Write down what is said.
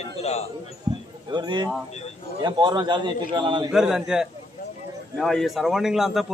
ఎవరిది? ఏం పౌర్ణం ఛార్జింగ్ ఎక్కించాలా? ముగ్గురిది అంతే. మేము ఈ సరౌండింగ్ లో అంతా.